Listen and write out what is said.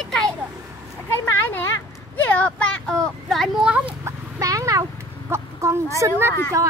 Cây mai nè, với bạn đợi mua không bán đâu, còn xin á thì cho.